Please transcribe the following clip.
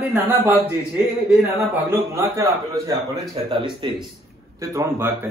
નાના ભાગ જે છે એ બે નાના ભાગનો ગુણાકાર આપેલો છે આપણને 46 23. તે ત્રણ ભાગ.